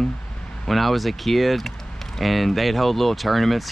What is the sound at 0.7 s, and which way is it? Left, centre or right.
Speech, centre.